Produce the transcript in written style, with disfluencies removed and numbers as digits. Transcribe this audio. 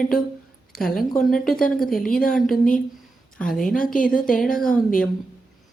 స్థలం కొన్నట్టు తనకు తెలియదా అంటుంది. అదే నాకేదో తేడాగా ఉంది.